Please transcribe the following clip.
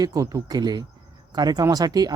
कौतुक केले. कार्यक्रमासाठी.